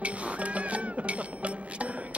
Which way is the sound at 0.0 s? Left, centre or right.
Right.